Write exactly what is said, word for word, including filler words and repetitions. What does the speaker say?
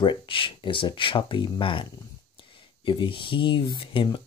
Rich is a chubby man. If you heave him.